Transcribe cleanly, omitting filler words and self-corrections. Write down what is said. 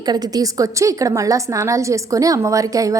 ఇక్కడికి తీసుకొచ్చి ఇక్కడ మళ్ళా స్నానాలు చేసుకొని అమ్మవారికి.